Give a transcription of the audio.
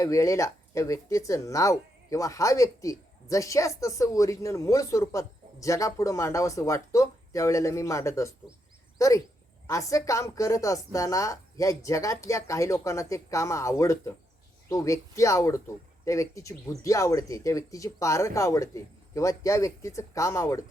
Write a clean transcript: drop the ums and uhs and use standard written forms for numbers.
वेळेला त्या व्यक्तीचं नाव किंवा हा व्यक्ती जशाच तसं ओरिजिनल मूळ स्वरूपात जगापुढं मांडावंसं वाटतो, त्यावेळेला मी मांडत असतो. तर असं काम करत असताना ह्या जगातल्या काही लोकांना ते काम आवडतं, तो व्यक्ती आवडतो, त्या व्यक्तीची बुद्धी आवडते, त्या व्यक्तीची पारख आवडते किंवा त्या व्यक्तीचं काम आवडतं.